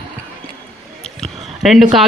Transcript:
రెండు కాళ్ళు.